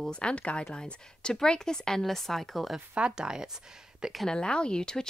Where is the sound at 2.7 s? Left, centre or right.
Right.